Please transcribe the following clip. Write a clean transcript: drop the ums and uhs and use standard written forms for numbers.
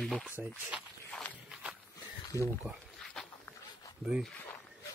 Box aici. Vino mă. Băi.